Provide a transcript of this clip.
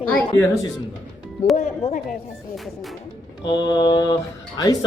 예, 할 수 있습니다. 뭐가 제일 자신 있으신가요? 아이스.